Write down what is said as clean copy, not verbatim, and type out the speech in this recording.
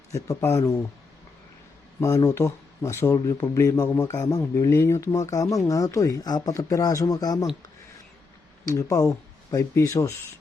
At paano, maano to, masolve yung problema ko mga kamang. Bili nyo ito mga kamang, ano to eh, apat na piraso mga kamang. Ano pa oh, 5 pesos.